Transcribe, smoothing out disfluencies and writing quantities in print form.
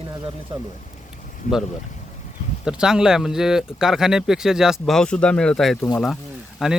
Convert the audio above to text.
3000ने चालू आहे. बरोबर. तर चांगलं आहे, म्हणजे कारखान्यापेक्षा जास्त भावसुद्धा मिळत आहे तुम्हाला. आणि.